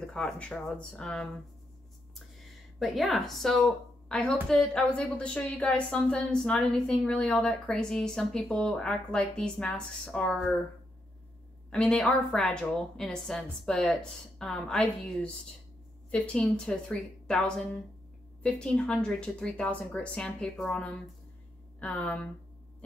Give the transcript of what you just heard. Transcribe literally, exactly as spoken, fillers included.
The cotton shrouds. Um, but yeah, so I hope that I was able to show you guys something. It's not anything really all that crazy. Some people act like these masks are, I mean, they are fragile in a sense, but um, I've used fifteen to three thousand, fifteen hundred to three thousand grit sandpaper on them. Um,